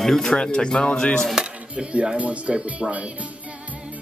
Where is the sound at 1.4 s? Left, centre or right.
Centre.